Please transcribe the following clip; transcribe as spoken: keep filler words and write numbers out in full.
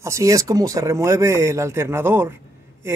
Así es como se remueve el alternador.